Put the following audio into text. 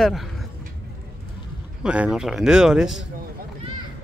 Bueno, revendedores.